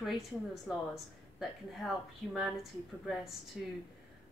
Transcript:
Creating those laws that can help humanity progress to